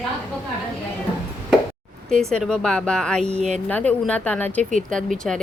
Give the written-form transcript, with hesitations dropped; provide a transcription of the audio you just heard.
ते सर्व बाबा आई आहेत ना, ते उन्हातानाचे फिरतात बिचारे.